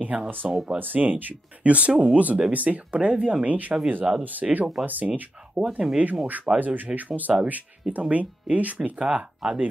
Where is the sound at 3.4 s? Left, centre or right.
Right.